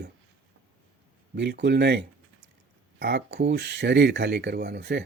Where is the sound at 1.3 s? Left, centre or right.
Right.